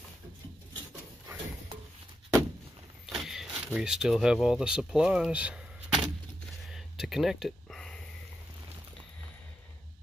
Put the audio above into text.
We still have all the supplies to connect it.